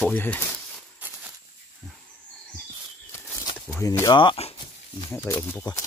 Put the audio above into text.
Pawh hi hei te pawh hi a ni a hetlai a awm bawk a.